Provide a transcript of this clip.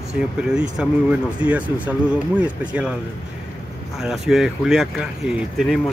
Señor periodista, muy buenos días. Un saludo muy especial a la ciudad de Juliaca. Tenemos